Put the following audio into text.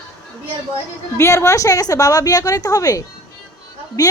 বিয়ের বয়স হয়ে গেছে বাবা, বিয়ে করাইতে হবে। বিয়ে।